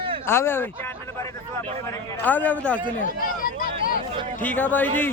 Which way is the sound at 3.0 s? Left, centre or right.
Left.